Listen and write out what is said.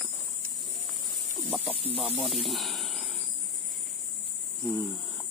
Betot babon ini.